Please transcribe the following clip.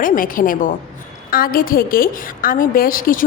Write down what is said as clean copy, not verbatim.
মেখে নেব। আগে থেকেই আমি বেশ কিছু